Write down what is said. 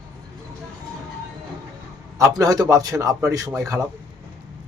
আপনি হয়তো ভাবছেন আপনারই সময় খারাপ।